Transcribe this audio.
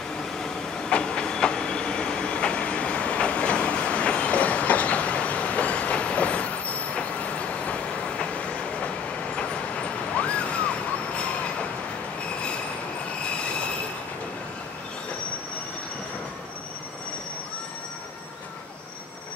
(no speech)